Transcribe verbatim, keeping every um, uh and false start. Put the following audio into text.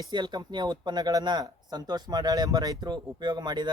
C L ಕಂಪ್ನಿಯ ಉತ್ಪನ್ನಗಳನ್ನು ಸಂತೋಷ್ ಮಾಡಾಳೆ ಎಂಬ ರೈತರು ಉಪಯೋಗ ಮಾಡಿದ್ದಾರೆ.